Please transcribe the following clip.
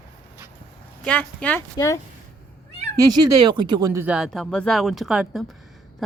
Gel gel gel. Yeşil de yok iki gündür zaten. Pazar günü çıkarttım.